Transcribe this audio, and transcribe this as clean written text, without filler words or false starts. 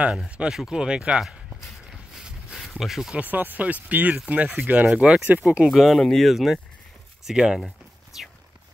Se machucou? Vem cá. Machucou só seu espírito, né, cigana? Agora que você ficou com gana mesmo, né, cigana?